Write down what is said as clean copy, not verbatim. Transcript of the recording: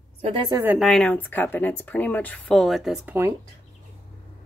So this is a 9-ounce cup and it's pretty much full at this point.